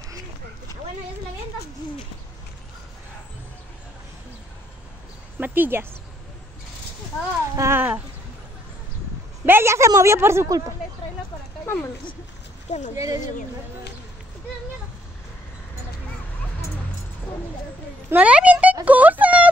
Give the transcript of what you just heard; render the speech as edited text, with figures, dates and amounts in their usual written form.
Ah, bueno, ya se la aviento. Matillas. Ah. Ve, ya se movió por su culpa. Vámonos. Ya no le dio miedo. No le avienten cosas.